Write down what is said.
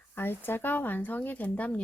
I자가 완성이 된답니다.